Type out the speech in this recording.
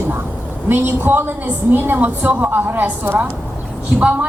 Ми ніколи не змінимо цього агресора. Хіба